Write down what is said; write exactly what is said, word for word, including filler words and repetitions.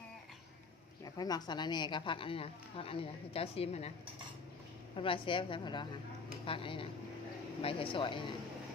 แล้วค่อยมักสะระแหน่กับผักอันนี้นะผักอันนี้นะให้เจ้าซิมหั้นนะ เพิ่นว่าแซ่บใช่เพิ่นว่าฮะผักอันนี้นะ ใบสวยๆนี่นะ